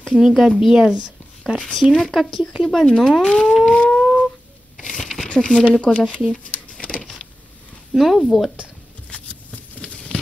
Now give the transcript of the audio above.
Книга без картинок каких-либо, но... Что-то мы далеко зашли. Ну вот.